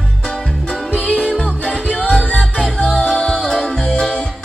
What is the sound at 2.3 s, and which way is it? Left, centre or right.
Music, left.